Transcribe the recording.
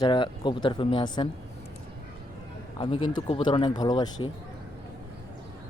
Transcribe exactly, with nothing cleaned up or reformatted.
যারা কবুতর প্রেমী আছেন, আমি কিন্তু কবুতর অনেক ভালোবাসি।